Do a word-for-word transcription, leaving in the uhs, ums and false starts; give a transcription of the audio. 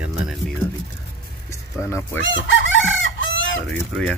Anda en el nido ahorita. Esto todavía no ha puesto. Pero yo creo ya.